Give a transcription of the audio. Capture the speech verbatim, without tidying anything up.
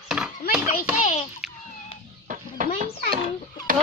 May guys eh. May.